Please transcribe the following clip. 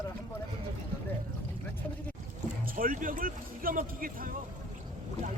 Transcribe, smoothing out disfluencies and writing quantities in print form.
한번 해본 적이 있는데 왜 천주교 절벽을 기가 막히게 타요.